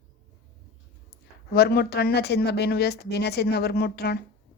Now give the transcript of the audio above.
વર્ગમૂળ ત્રણના છેદમાં બેનું વ્યસ્ત બેના છેદમાં વર્ગમૂળ ત્રણ.